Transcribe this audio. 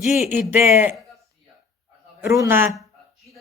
Іде руна.